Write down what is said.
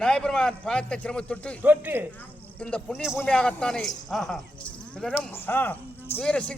விநாயகபெருமான் பாதத்தை சிரம தொட்டு தொட்டு இந்த புண்ணிய பூமியாகத்தானே ஆஹா திகழும் வீரசிங்க.